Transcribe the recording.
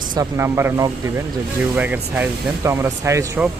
WhatsApp নাম্বারে knock দিবেন যে জিও ব্যাগের সাইজ দেন, তো আমরা সাইজ সব।